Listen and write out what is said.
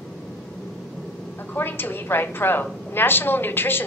According to Eat Right Pro, National Nutrition